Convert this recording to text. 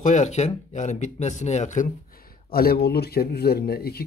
Koyarken, yani bitmesine yakın alev olurken üzerine 2